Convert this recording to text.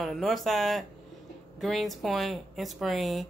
On the north side, Greenspoint and Spring.